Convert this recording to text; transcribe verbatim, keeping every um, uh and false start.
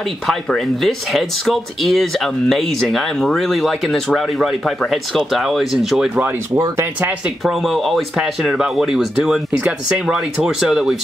Piper, and this head sculpt is amazing. I am really liking this Rowdy Roddy Piper head sculpt. I always enjoyed Roddy's work. Fantastic promo, always passionate about what he was doing. He's got the same Roddy torso that we've